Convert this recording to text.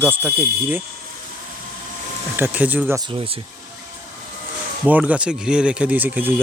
গাছটাকে ঘিরে একটা খেজুর গাছ রয়েছে, বট গাছে ঘিরে রেখে দিয়েছে খেজুর।